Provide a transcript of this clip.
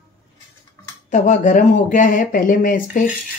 तवा गरम हो गया है, पहले मैं इस पे